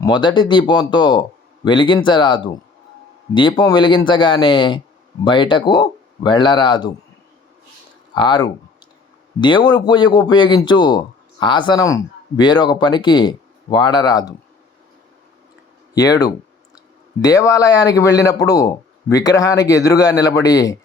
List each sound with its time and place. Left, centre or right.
0.0 s speech: centre
8.1 s speech: centre
16.0 s speech: centre